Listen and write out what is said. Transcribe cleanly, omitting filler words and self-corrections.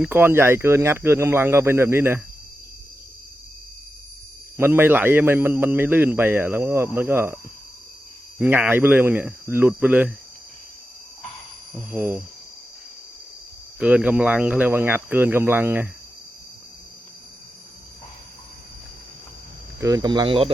ก้อนใหญ่เกินงัดเกินกำลังก็เป็นแบบนี้นะ มันไม่ไหลมันไม่ลื่นไปอ่ะ แล้วมันก็หงายไปเลยมันเนี่ย หลุดไปเลย โอ้โห เกินกำลังเขาเรียกว่างัดเกินกำลังไง เกินกำลังรถ